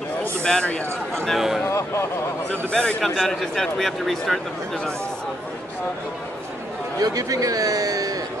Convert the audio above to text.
Pulled the battery out on that one. So if the battery comes out, we have to restart the device. You're giving a.